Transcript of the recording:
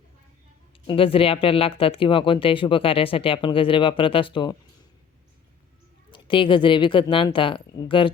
गजरे आपल्याला लागतात किंवा कोणत्याही शुभकार्यासाठी आपण गजरे वापरत असतो, ते गजरे विकत न आणता.